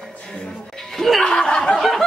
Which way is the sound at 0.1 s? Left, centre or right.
Left.